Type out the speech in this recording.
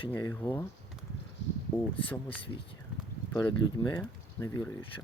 Його у цьому світі перед людьми невіруючими.